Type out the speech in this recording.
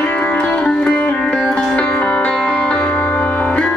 (no speech)